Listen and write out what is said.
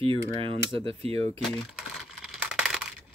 Few rounds of the Fiocchi.